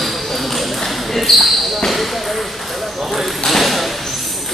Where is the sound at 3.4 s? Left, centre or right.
Centre.